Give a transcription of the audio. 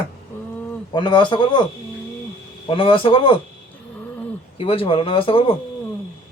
অন্য ব্যবস্থা করবো? অন্য ব্যবস্থা করবো? কি বলছি বল, অন্য ব্যবস্থা করবো?